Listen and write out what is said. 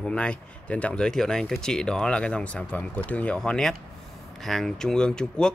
Hôm nay trân trọng giới thiệu đến anh các chị đó là cái dòng sản phẩm của thương hiệu Hornet, hàng Trung ương Trung Quốc.